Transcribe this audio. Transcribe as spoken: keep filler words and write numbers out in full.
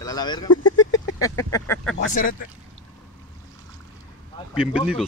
La verga. Va a ser este. Bienvenidos.